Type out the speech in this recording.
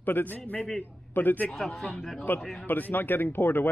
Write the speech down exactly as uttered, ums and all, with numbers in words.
But it's May- Maybe it but it's- picked up from the container. but but it's not getting poured away.